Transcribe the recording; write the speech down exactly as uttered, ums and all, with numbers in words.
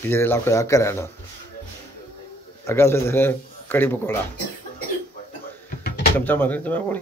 गजरेला होया घरै ना। अग्गें तुसें दिक्खने कढ़ी पकौड़ा। चमचा मारने चमचा कोनी।